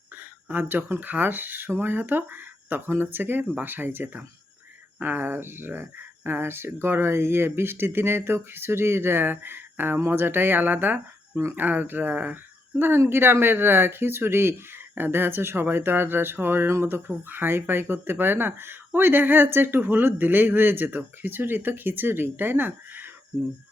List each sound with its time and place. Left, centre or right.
0.2 s speech: right